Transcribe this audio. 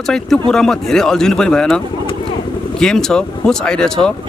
चाहिँ त्यो कुरामा धेरै अल्झिनु पनि भएन। गेम छ, कोच आइरहेछ।